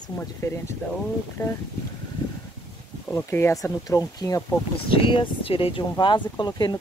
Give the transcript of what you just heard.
Uma diferente da outra. Coloquei essa no tronquinho há poucos dias, tirei de um vaso e coloquei no